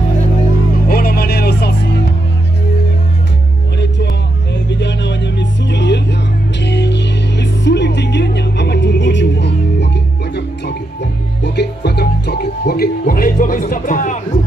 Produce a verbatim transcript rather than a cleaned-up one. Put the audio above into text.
Ona maneno sasa, wanaitwa eh, vijana wenye misuli eh? Misuli tinginya ama tunguju. Walk it like I talk it. Walk, walk it like I talk it. Walk it, walk it like I Anaitwa Mister talk it. Brian.